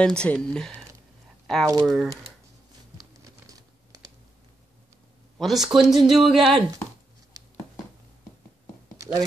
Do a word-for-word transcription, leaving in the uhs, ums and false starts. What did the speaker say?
Quentin, our... What does Quentin do again? Let me.